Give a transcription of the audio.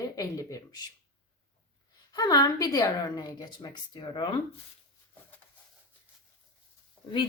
51'miş. Hemen bir diğer örneğe geçmek istiyorum.